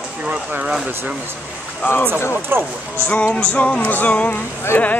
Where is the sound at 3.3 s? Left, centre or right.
Left.